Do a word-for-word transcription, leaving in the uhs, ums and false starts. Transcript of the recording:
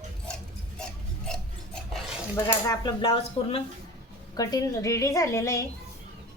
बघा, आता आपलं ब्लाऊज पूर्ण कटिंग रेडी झालेलं आहे.